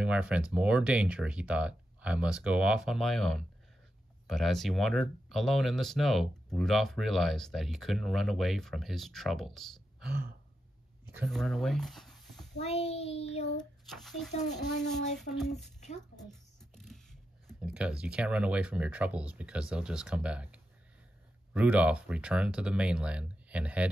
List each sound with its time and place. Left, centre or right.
0.0 s speech: centre
11.2 s speech: centre
12.5 s child singing: left
13.6 s a child's voice: centre